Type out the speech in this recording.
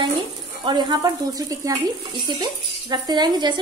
जाएंगे और यहाँ पर दूसरी टिक्कियां भी इसी पे रखते जाएंगे। जैसे।